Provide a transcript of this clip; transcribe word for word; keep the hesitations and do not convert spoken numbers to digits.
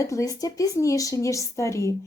Листя пізніше, ніж старі.